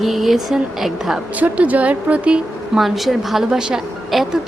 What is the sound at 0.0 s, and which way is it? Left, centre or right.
A woman's voice, centre.